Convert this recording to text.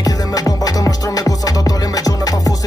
Kille me bomba të mashtron me goca do dole me gjona pa fusi.